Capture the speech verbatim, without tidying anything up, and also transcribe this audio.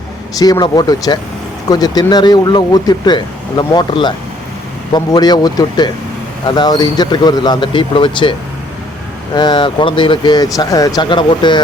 சீமனை போட்டு வச்சேன். கொஞ்சம் திண்ணறையும் உள்ளே ஊற்றிட்டு அந்த மோட்டரில் பம்பு வழியாக ஊற்றி விட்டு, அதாவது இன்ஜெக்டருக்கு வருதுல்ல அந்த டீப்பில் வச்சு குழந்தைகளுக்கு ச சக்கரை போட்டு.